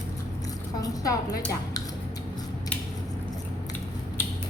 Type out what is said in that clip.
ของชอบเลยจ้ะ